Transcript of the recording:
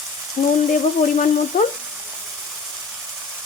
নুন দেবো পরিমাণ মতন।